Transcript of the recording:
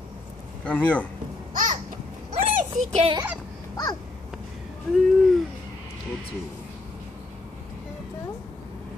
Come here. Goed zo.